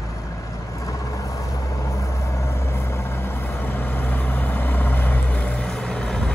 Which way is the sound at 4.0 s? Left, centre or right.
Left.